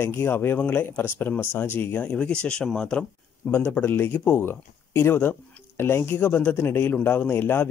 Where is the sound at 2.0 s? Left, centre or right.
Centre.